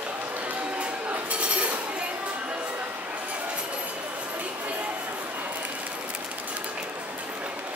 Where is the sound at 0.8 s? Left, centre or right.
Right.